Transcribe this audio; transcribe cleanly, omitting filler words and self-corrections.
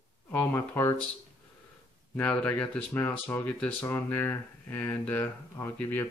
All my parts now that I got this mount, so I'll get this on there and I'll give you a